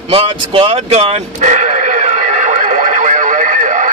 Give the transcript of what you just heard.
Mod Squad gone.